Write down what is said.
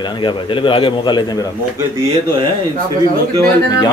क्या फायदा। चले फिर आगे मौका लेते हैं फिर आप। मौके दिए तो हैं, इससे भी मौके वाले।